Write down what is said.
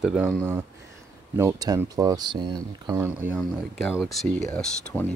On the Note 10 Plus and currently on the Galaxy S22.